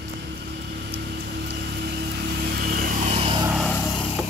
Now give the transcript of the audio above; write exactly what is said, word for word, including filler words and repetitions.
(no speech)